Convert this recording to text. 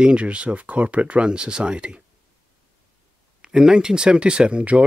Dangers of corporate-run society. In 1977, George